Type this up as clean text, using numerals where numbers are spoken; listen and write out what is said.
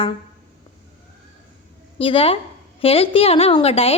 இதை ஹெல்த்தியான உங்கள் டயட்.